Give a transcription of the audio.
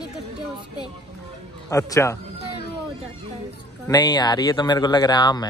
करते हैं उस पे। अच्छा। फिर वो हो जाता है उसका। नहीं यार, ये तो मेरे को लग रहा है आम है।